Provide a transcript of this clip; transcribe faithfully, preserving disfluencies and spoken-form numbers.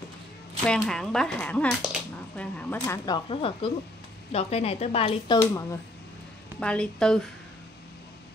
Khoen hãng bát hãng ha. Đó, khoen hãng bát hãng, đọt rất là cứng. Đọt cây này tới ba ly tư mọi người, ba ly tư.